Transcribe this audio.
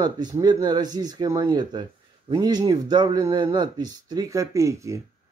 Надпись «Медная российская монета». В нижней вдавленная надпись «3 копейки».